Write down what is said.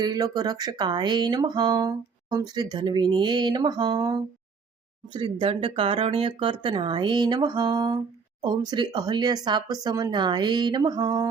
ત્રિલોકરક્ષકાય નમઃ. ઓમ શ્રી ધન્વિનીએ નમઃ. ઓમ શ્રી દંડકારણ્યકર્તનાય નમઃ. ઓમ શ્રી અહલ્યા શાપશમનાય નમઃ.